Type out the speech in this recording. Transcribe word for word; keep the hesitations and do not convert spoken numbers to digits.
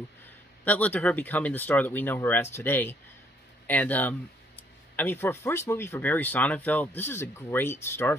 That led to her becoming the star that we know her as today. And, um, I mean, for a first movie for Barry Sonnenfeld, this is a great start.